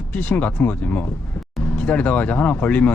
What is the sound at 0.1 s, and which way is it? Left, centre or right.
Speech, left.